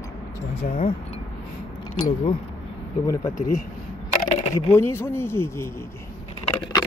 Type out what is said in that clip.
자, 항상 플러그, 요번에 배터리. 이게 뭐니 손이 이게.